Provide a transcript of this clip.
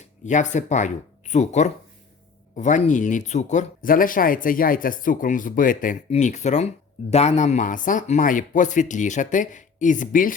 Я всипаю цукор, ванільний цукор. Залишається яйця з цукром збити міксером. Дана маса має посвітлішати і збільшити.